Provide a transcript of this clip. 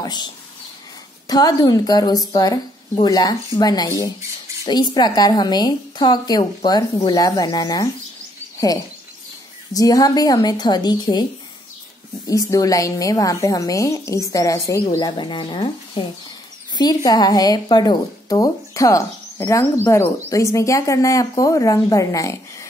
थ ढूंढकर उस पर गोला बनाइए। तो इस प्रकार हमें थ के ऊपर गोला बनाना है। जहाँ भी हमें थ दिखे इस दो लाइन में, वहां पे हमें इस तरह से गोला बनाना है। फिर कहा है पढ़ो तो थ, रंग भरो। तो इसमें क्या करना है, आपको रंग भरना है।